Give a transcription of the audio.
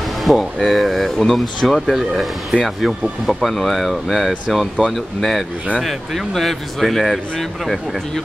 Bom, o nome do senhor até tem a ver um pouco com Papai Noel, né? Senhor Antônio Neves, né? É, tem o Neves aí, Tem Neves. Que lembra um pouquinho.